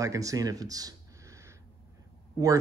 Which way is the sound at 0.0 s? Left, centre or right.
Centre.